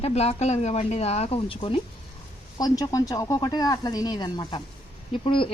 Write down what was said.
Black కలర్గా వండేదాకా ఉంచుకొని కొంచెం కొంచెం ఒక్కొక్కటిగా అట్లా తినేది అనమాట. ఇప్పుడు.